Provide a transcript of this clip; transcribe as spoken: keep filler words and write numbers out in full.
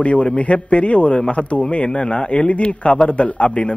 ஒரு மிகப்பெரிய ஒரு மகத்துவமே என்னன்னா எளிதில் கவர்தல் அப்படின்னு.